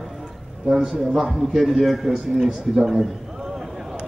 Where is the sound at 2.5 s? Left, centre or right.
Centre.